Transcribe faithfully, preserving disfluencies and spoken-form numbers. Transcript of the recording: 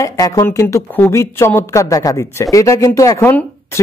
এখন কিন্তু খুবই চমৎকার দেখা দিচ্ছে। এটা কিন্তু এখন।